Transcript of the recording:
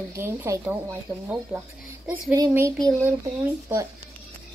Games I don't like in Roblox. This video may be a little boring, but